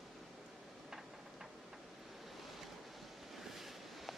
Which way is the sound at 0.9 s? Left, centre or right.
Centre.